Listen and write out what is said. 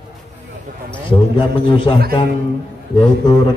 Sehingga menyusahkan yaitu.